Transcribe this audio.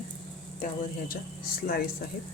त्यावर ह्याच्या स्लाईस आहेत.